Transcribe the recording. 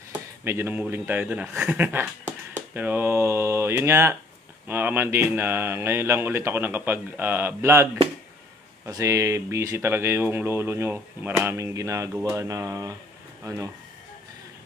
Medyo namuling tayo dun ah. Pero yun nga mga kamandin, ngayon lang ulit ako nakapag-vlog kasi busy talaga yung lolo nyo. Maraming ginagawa na ano.